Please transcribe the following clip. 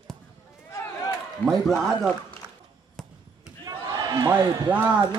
ไม่พลาดครับ ไม่พลาด